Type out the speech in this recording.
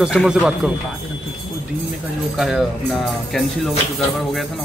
Customer से बात करो। बात करते वो दिन में का जो का अपना कैंसिल हो गया, तो गड़बड़ हो गया था ना।